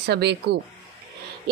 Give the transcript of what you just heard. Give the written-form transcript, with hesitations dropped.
ಬೇಕು.